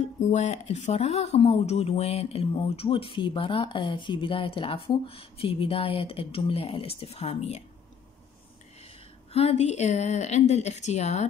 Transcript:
والفراغ موجود وين؟ الموجود في بداية، العفو، في بداية الجملة الاستفهامية. هذه عند الاختيار.